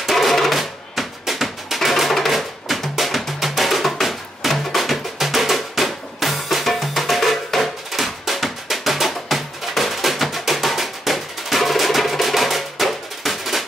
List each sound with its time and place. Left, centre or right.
0.0 s music: centre